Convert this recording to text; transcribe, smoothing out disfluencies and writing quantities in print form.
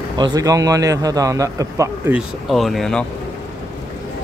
我是刚刚列车长的112年哦。